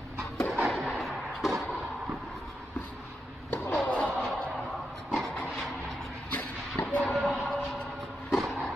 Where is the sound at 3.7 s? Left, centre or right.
Left.